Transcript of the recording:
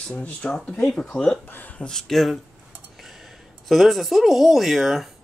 So I just drop the paper clip. Let's get it. So there's this little hole here.